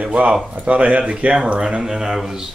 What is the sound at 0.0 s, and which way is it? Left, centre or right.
Speech, right.